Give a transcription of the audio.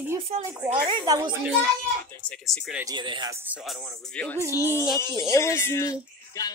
If you feel like water, that was me. It's like a secret idea they have, so I don't want to reveal it. It was me, Nikki. It was me.